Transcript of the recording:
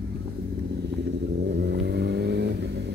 (no speech)